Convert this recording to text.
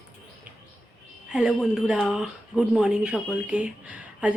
Hello বন্ধুরা, good morning সকলকে। আজ